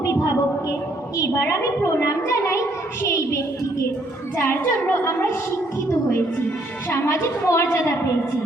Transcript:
অভিভাবককে। এবার আমি প্রণাম জানাই সেই ব্যক্তিকে যার জন্য আমরা শিক্ষিত হয়েছি, সামাজিক মর্যাদা পেয়েছি।